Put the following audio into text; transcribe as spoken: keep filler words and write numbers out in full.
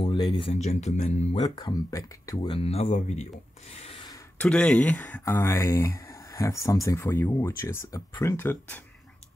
Ladies and gentlemen, welcome back to another video. Today I have something for you, which is a printed